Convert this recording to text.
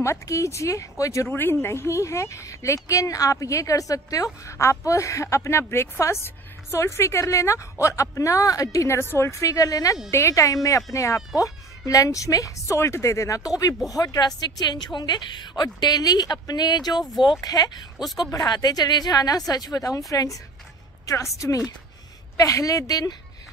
मत कीजिए, कोई ज़रूरी नहीं है, लेकिन आप ये कर सकते हो, आप अपना breakfast salt free कर लेना और अपना dinner salt free कर लेना। डे टाइम में अपने आप को लंच में सोल्ट दे देना, तो भी बहुत ड्रास्टिक चेंज होंगे। और डेली अपने जो वॉक है उसको बढ़ाते चले जाना। सच बताऊं friends, trust me, पहले दिन